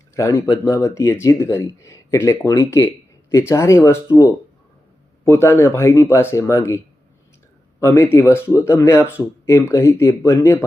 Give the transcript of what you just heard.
રાણી પદ્માવતીએ જીદ કરી એટલે કોણિકે તે ચારેય વસ્તુઓ પોતાના ભાઈની પાસે માંગી. અમે તે વસ્તુઓ તમને આપશું એમ કહી તે બંને.